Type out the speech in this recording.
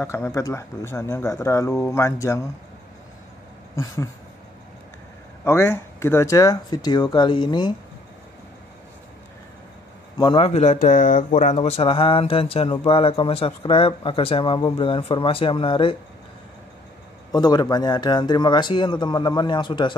Agak mepet lah tulisannya, nggak terlalu manjang. Oke, gitu aja video kali ini. Mohon maaf bila ada kekurangan atau kesalahan, dan jangan lupa like, comment, subscribe agar saya mampu memberikan informasi yang menarik untuk kedepannya. Dan terima kasih untuk teman-teman yang sudah.